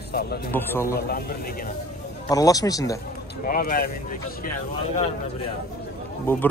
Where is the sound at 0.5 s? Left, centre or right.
Centre.